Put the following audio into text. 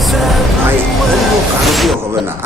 ভাই, অন্য কারো দিয়ে হবে না।